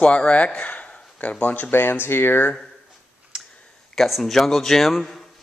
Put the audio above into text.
Squat rack. Got a bunch of bands here. Got some jungle gym.